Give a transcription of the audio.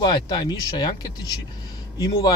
Taj Miša Janketić i muvaj.